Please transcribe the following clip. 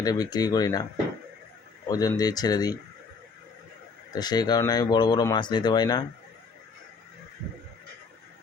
বিক্রি করি না, ওজন দিয়ে ছেড়ে দিই। তো সেই কারণে আমি বড় বড় মাছ নিতে পারি না।